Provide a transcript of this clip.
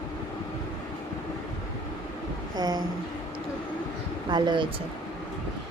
হ্যাঁ, ভালো হয়েছে।